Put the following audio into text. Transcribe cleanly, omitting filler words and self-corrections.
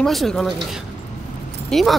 2場所行かなきゃいけない。今。